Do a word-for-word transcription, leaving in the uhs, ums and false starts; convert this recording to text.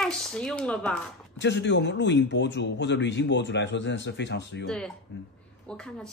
太实用了吧！就是对我们露营博主或者旅行博主来说，真的是非常实用。对，嗯，我看看。